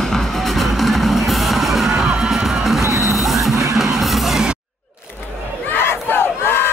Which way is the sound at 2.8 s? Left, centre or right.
Right.